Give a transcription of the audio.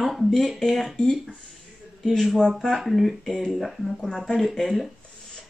B, R, I, et je vois pas le L. Donc on n'a pas le L.